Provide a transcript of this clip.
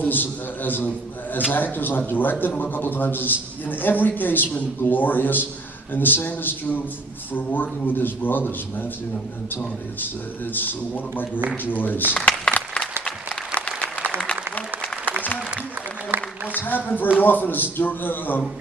As actors, I've directed them a couple of times. It's in every case been glorious, and the same is true for working with his brothers, Matthew and Tony. It's one of my great joys. And what's happened very often is